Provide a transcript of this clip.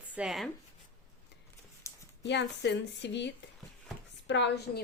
Це Янсен Світ, справжні.